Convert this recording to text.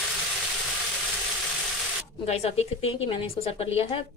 Guys आप देख सकते हैं कि मैंने इसको सर्व कर लिया है।